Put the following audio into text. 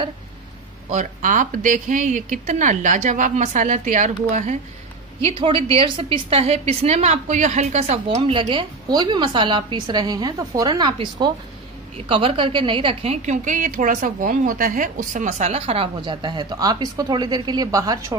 और आप देखें ये कितना लाजवाब मसाला तैयार हुआ है। ये थोड़ी देर से पिसता है, पिसने में आपको ये हल्का सा वार्म लगे। कोई भी मसाला आप पीस रहे हैं तो फ़ौरन आप इसको कवर करके नहीं रखें, क्योंकि ये थोड़ा सा वार्म होता है, उससे मसाला ख़राब हो जाता है। तो आप इसको थोड़ी देर के लिए बाहर छोड़।